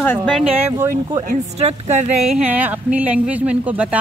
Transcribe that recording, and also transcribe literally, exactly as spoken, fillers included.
Husband है वो इनको इंस्ट्रक्ट कर रहे हैं, अपनी लैंग्वेज में इनको बता।